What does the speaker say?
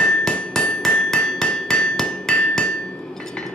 (no speech)